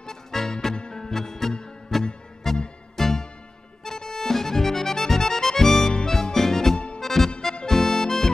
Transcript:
(no speech)